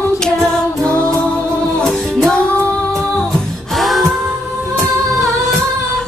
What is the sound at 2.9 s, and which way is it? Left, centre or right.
Music, centre.